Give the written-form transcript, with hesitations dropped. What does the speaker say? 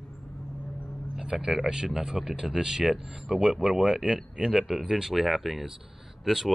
In fact, I shouldn't have hooked it to this yet, but what will end up eventually happening is this will